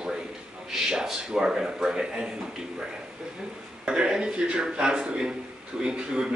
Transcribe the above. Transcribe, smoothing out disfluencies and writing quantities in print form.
Great chefs who are going to bring it and who do bring it. Are there any future plans to include